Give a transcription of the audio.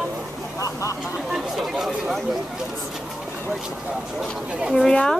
Here we are.